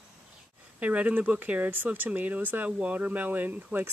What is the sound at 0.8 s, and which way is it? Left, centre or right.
Speech, right.